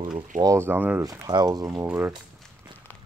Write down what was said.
Over those walls down there, there's piles of them over there.